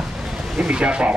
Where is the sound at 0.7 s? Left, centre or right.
Right.